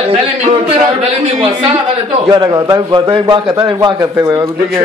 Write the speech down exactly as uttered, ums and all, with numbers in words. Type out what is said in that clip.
Dale mi número, dale mi WhatsApp, dale todo. Y ahora cuando estás cuando estás en Huasca, estás en Huasca, pe, huevón. Tú tienes que